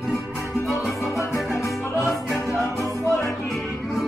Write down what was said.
Todos somos de Jalisco los que andamos por aquí.